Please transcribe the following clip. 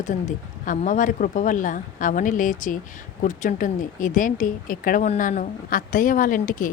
అమ్మవారి కృప వల్ల అవని లేచి కూర్చుంటుంది. ఇదేంటి ఇక్కడ ఉన్నాను? అత్తయ్య వాళ్ళ ఇంటికి.